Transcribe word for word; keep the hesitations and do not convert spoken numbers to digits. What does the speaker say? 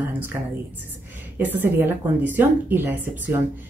Canadienses. Esta sería la condición y la excepción.